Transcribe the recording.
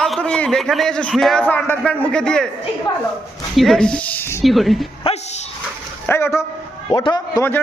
তুমি এখানে এসে শুয়ে আছো আন্ডারপ্যান্ট মুখে দিয়ে। ঠিক ভালো। এই ওঠো ওঠো, তোমার জন্য।